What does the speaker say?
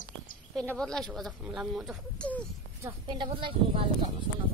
পেনটা বদলাইছো, যাও যাও, পেনটা বদলাইছো, ভালো যাও শোনা।